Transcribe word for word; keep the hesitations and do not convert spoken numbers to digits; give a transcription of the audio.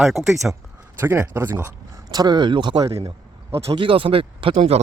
아, 꼭대기층 저기네 떨어진 거. 차를 일로 갖고 와야 되겠네요. 어, 저기가 삼백팔 동인 줄 알았.